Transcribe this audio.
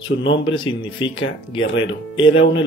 Su nombre significa guerrero. Era un